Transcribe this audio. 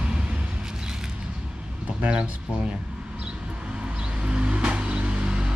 Untuk dalam spoolnya.